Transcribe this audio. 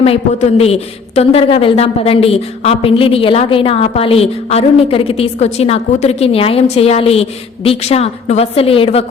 అయిపోతుంది. తొందరగా వెళ్దాం పదండి. ఆ పెండ్లిని ఎలాగైనా ఆపాలి. అరుణ్ ఇక్కడికి తీసుకొచ్చి నా కూతురికి న్యాయం చేయాలి. దీక్ష, నువ్వస్సలు ఏడవకు.